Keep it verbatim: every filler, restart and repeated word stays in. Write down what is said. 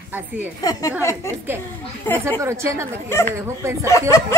Así es. No, es que, no sé, pero Chena me, me dejó pensativa.